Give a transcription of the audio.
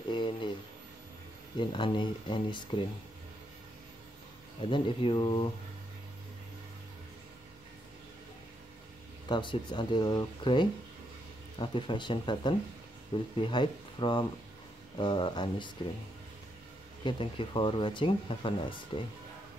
In here, in any screen. And then if you tap switch until gray, activation button will be hide from any screen. Okay, thank you for watching. Have a nice day.